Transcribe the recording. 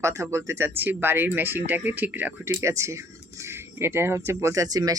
কথা বলতে চাচ্ছি, বাড়ির মেশিনটাকে ঠিক রাখো, ঠিক আছে? এটা হচ্ছে বলতে চাচ্ছি।